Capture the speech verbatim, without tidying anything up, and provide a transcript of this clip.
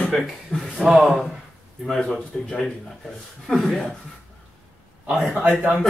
Pick. Oh. You may as well just pick Jamie in that case. Yeah. I, I, I'm.